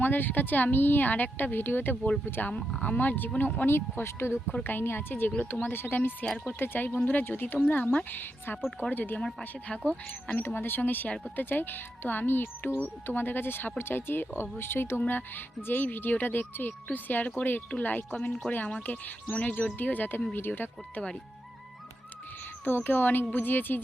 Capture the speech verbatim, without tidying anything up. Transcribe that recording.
তোমাদের কাছে আমি আর একটা ভিডিওতে বলবো যে আমার জীবনে অনেক কষ্ট দুঃখর কাহিনী আছে, যেগুলো তোমাদের সাথে আমি শেয়ার করতে চাই। বন্ধুরা, যদি তোমরা আমার সাপোর্ট করো, যদি আমার পাশে থাকো, আমি তোমাদের সঙ্গে শেয়ার করতে চাই। তো আমি একটু তোমাদের কাছে সাপোর্ট চাইছি, অবশ্যই তোমরা যেই ভিডিওটা দেখছো একটু শেয়ার করে, একটু লাইক কমেন্ট করে আমাকে মনের জোর দিও, যাতে আমি ভিডিওটা করতে পারি। তো ওকেও অনেক বুঝিয়েছি।